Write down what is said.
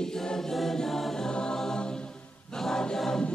Kebenaran.